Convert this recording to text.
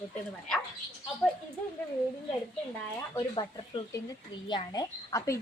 എന്ന് പറയാം. അപ്പോൾ ഇത് എന്റെ വീടിന്റെ അടുത്തുണ്ടായ ഒരു ബട്ടർ ഫ്രൂട്ടിന്റെ ട്രീ ആണ്. അപ്പോൾ.